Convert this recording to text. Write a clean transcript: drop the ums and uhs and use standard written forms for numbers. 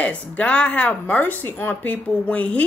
God have mercy on people when he